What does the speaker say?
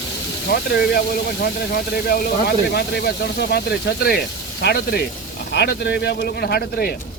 36 રૂપિયા બોલો, 36, 36 રૂપિયા બોલો, 35, 35 રૂપિયા, 335, 36, 37, 37 રૂપિયા બોલો, 37.